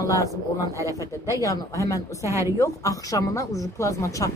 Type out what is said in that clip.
Lazım olan ərəfədə də, yəni həmən səhəri yox, axşamına ucu plazma çatdı.